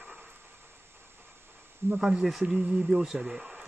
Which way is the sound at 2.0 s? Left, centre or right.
Centre.